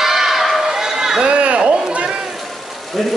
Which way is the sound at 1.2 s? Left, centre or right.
Right.